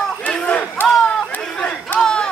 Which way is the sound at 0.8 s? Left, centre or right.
Left.